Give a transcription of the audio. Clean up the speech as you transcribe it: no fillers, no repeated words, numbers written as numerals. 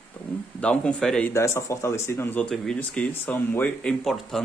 Então dá um confere aí, dá essa fortalecida nos outros vídeos que são muito importantes.